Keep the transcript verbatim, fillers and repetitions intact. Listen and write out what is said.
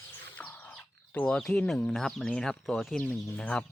ตัวที่หนึ่งนะครับอันนี้นะครับตัวที่หนึ่งนะครับ